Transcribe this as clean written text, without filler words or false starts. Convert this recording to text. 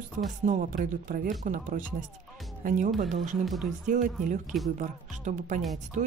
Снова пройдут проверку на прочность. Они оба должны будут сделать нелегкий выбор, чтобы понять, стоит.